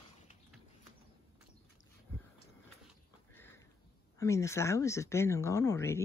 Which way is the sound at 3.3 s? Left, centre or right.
Centre.